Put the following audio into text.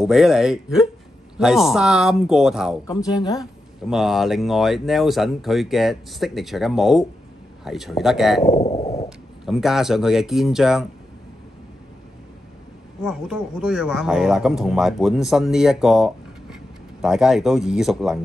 俾你，係三個頭。咁正嘅？咁啊，另外 Nelson 佢嘅 signature 嘅帽係除得嘅，咁加上佢嘅肩章，哇！好多好多嘢玩喎。係啦，咁同埋本身呢一個大家亦都耳熟能。